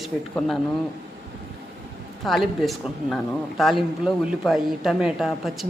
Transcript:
పెట్టుకున్నాను. తాలింపు వేసుకుంటున్నాను. తాలింపులో ఉల్లిపాయ, టమాటా, పచ్చి.